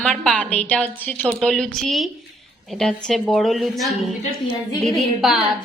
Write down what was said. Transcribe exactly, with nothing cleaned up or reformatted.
আমার পাত, এটা হচ্ছে ছোট লুচি, এটা হচ্ছে বড় লুচি, দিদির পাত।